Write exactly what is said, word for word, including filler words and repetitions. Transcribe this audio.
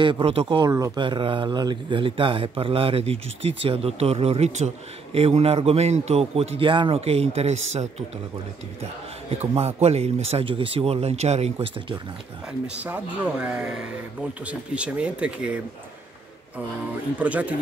Protocollo per la legalità e parlare di giustizia, dottor Rizzo, è un argomento quotidiano che interessa tutta la collettività. Ecco, ma qual è il messaggio che si vuole lanciare in questa giornata? Il messaggio è molto semplicemente che uh, in progetti di